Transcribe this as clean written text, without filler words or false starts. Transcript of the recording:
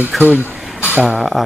ឃើញ។